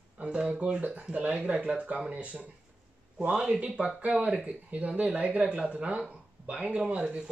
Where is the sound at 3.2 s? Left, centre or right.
Right.